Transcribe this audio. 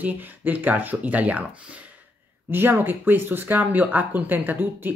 Del calcio italiano. Diciamo che questo scambio accontenta tutti.